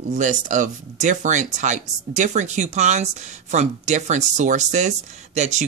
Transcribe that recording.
list of different types, different coupons from different sources that you